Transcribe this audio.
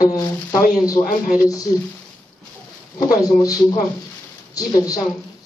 导演所安排的事，不管什么情况，基本上。